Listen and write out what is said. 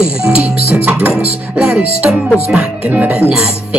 In a deep sense of loss, Larry stumbles back and laments. Not.